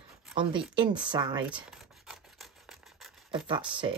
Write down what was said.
on the inside of that circle.